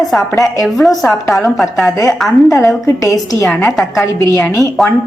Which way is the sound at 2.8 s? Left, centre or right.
Left.